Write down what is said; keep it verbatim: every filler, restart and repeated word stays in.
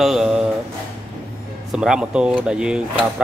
សម្រាប់ម៉ូតូដែលយើងប្រើប្រាស់។